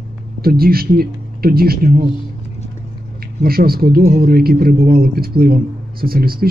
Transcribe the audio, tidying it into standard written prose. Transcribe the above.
Тодішнього Варшавського договору, які перебували під впливом соціалістичного.